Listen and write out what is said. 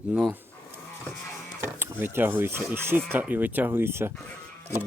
Дно витягується і сітка, і витягується. І